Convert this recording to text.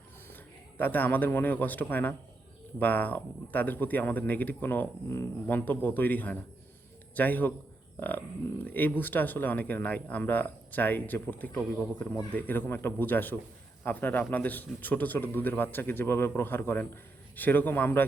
তাতে আমাদের মনেও কষ্ট পায় না বা তাদের প্রতি আমাদের নেগেটিভ কোনো মন্তব্য তৈরি হয় না। যাই হোক, এই বুঝটা আসলে অনেকের নাই। আমরা চাই যে প্রত্যেকটা অভিভাবকের মধ্যে এরকম একটা বুঝ আসুক। আপনারা আপনাদের ছোট ছোট দুধের বাচ্চাকে যেভাবে প্রহার করেন, সেরকম আমরা।